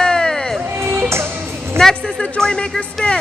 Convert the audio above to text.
Next is the Joymaker spin.